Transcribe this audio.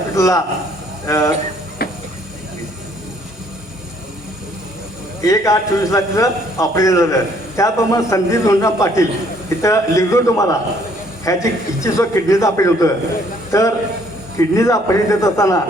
हॉस्पिटलला 1/8/24ला तिथं ऑपरेशन झालं. त्याप्रमाणे संदीप धोंडराम पाटील इथं लिंगडून तुम्हाला हिची सुद्धा किडनीचं ऑपरेशन होतं. तर किडनीचं ऑपरेशन देत असताना.